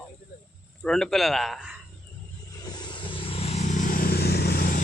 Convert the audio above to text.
రెండు పిల్లలా?